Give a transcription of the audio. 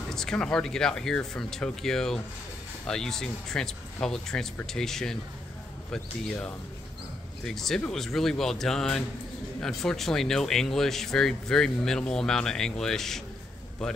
It's kind of hard to get out here from Tokyo using public transportation, but the exhibit was really well done. Unfortunately, no English, very, very minimal amount of English, but